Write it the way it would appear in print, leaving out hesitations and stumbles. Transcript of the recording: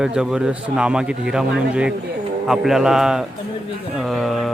जबरदस्त नामांकित हिरा म्हणून जो एक आपल्याला.